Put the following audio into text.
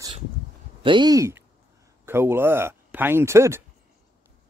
The cooler painted.